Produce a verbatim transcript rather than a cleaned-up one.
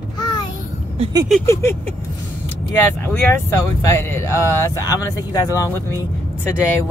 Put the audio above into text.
Hi. Yes, we are so excited. Uh, so I'm gonna take you guys along with me today.